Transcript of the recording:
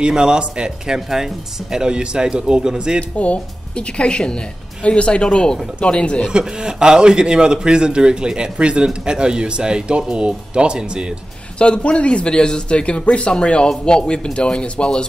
Email us at campaigns@ousa.org.nz or education@ousa.org.nz. Or you can email the president directly at president@ousa.org.nz. So the point of these videos is to give a brief summary of what we've been doing as well as